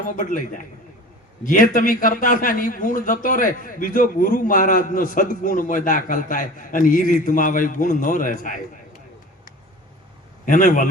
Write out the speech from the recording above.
બદલાઈ જાય. જે તમે કરતા હતા ને એ ગુણ જતો રહે, બીજો ગુરુ મહારાજનો સદગુણમાં દાખલ થાય અને એ રીતમાં હવે ગુણ ન રહે સાહેબ. એને.